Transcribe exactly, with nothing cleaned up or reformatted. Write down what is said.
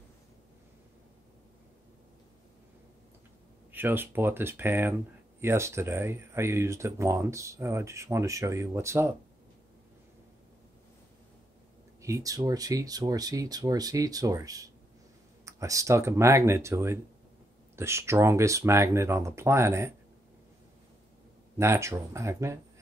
Just bought this pan yesterday. I used it once. I just want to show you what's up. Heat source, heat source, heat source, heat source. I stuck a magnet to it, the strongest magnet on the planet, natural magnet.